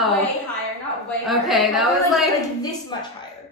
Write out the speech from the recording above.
Way higher, not way higher. Okay, that was like this much higher.